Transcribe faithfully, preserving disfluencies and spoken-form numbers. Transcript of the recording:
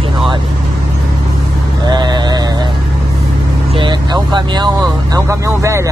Não olha. É, é um caminhão, é um caminhão velho.